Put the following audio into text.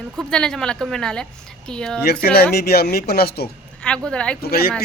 खूप जणांच्या मला कमेंट आल्या की एकटी नाही, मी पण असतो. अगोदर ऐकून घ्या.